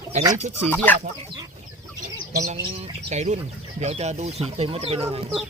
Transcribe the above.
อันนี้ชุดสีเบี้ยครับ กำลังไก่รุ่น เดี๋ยวจะดูสีเต็มว่าจะเป็นยังไง